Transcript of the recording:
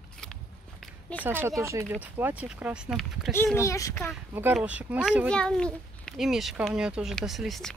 Саша тоже идет в платье в красном, в красивом. И Мишка. В горошек. Мы сегодня... И Мишка у нее тоже, да, с листиком.